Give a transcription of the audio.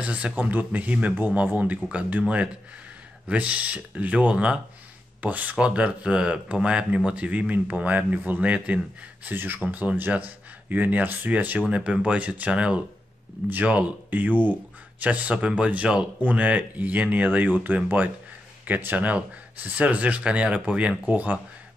Se kom duhet me hi me bo ma vonë diku ka 12, veç lodhna, po s'ka dert, po ma jep një motivimin, po ma jep një vullnetin, si që shkom thonë gjithë, ju e një arsyeja që unë e pe mbaj që channel gjallë, ju qaq sa pe mbaj gjallë, unë jeni edhe ju tu e mbajt këtë channel, se seriozisht ka njerë po vjen koha.